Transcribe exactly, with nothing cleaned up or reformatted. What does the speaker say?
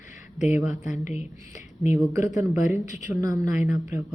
దేవా తండ్రి, నీ ఉగ్రతను భరించుచున్నాం నాయన ప్రభా.